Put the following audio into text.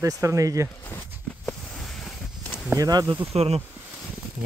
Этой стороны иди. Не надо на ту сторону.